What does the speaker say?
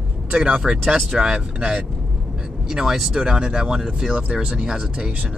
Took it out for a test drive, and I stood on it. I wanted to feel if there was any hesitation.